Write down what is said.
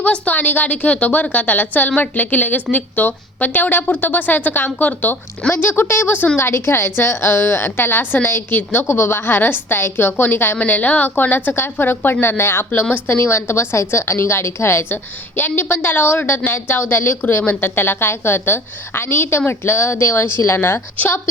बसतो आणि गाडी खेळतो बरं का. त्याला चल म्हटलं की लगेच निघतो, पण तेवढ्यापुरतं बसायचं काम करतो. म्हणजे कुठेही बसून गाडी खेळायचं, त्याला असं नाही की नको बाबा हा रस्ता आहे किंवा कोणी काय म्हणेल, कोणाचं काय फरक पडणार नाही, आपलं मस्त निवांत बसायचं आणि गाडी खेळायचं. यांनी पण त्याला ओरडत नाहीत, जाऊ द्या लेकरू आहे म्हणतात, त्याला काय कळतं. आणि ते म्हटलं देवांशीला ना शॉपिंग.